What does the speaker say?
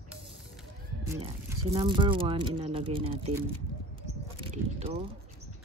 Ayan. So, number 1, ilalagay natin dito.